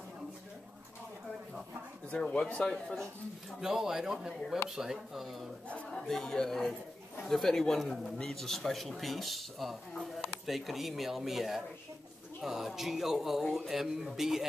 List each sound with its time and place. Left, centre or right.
2.3 s speech: left
3.6 s speech: centre
5.9 s speech: centre